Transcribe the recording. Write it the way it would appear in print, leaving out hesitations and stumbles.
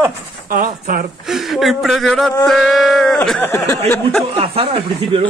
Azar. ¡Impresionante! Hay mucho azar al principio.